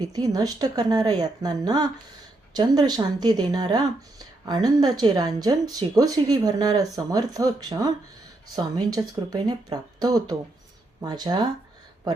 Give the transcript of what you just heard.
भीती नष्ट करणारा, यातनांना चंद्रशांती देणारा, आनंदाचे रांजण शिगोशिगी भरणारा समर्थ क्षण स्वामींच्याच कृपेने प्राप्त होतो. माझ्या.